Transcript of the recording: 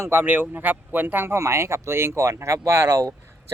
ความเร็วนะครับ ควรตั้งเป้าหมายให้กับตัวเองก่อนนะครับ ว่าเรา